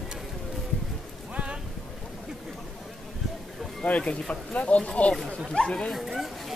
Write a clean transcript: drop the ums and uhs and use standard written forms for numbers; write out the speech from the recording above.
Ah, il n'y a quasi pas de place. On off. C'est tout serré.